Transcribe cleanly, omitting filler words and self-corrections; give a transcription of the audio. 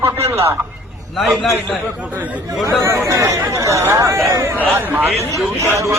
पटेलला. नाही नाही नाही, खोटं.